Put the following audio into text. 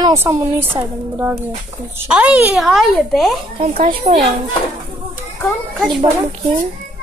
Olsam bunu isterdim. Bu daha güzel. Ay hayır be. Tam kaç para? Bakalım kaç Bir bak para? bakayım.